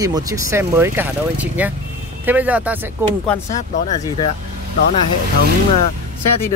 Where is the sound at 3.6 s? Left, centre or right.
Left.